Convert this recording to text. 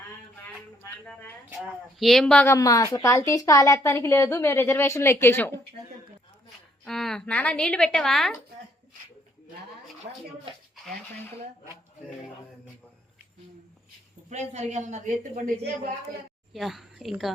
ఏం బాగమ్మా, అసలు కాలు తీసి కాలేస్తానికి లేదు, మేము రిజర్వేషన్లో ఎక్కేసాం. నాన్న నీళ్లు పెట్టావా? ఇప్పుడే సరిగా రేత్రి బండి. యా, ఇంకా.